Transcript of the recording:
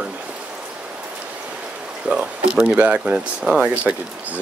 So bring it back when it's, oh, I guess I could.